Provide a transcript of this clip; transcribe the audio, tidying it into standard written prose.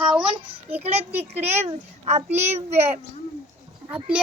खाऊन इकडे तिकडे आपली.